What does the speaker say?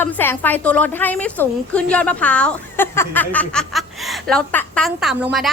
แสงไฟตัวรถให้ไม่สูงขึ้นยอดมะพร้าว เราตั้งต่ำลงมาได้